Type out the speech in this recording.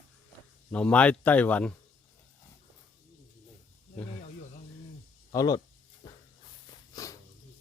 หน่อไม้ไต้หวัน เอารถ